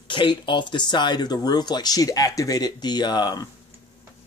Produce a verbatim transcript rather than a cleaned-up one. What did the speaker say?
Kate off the side of the roof, like she'd activated the um,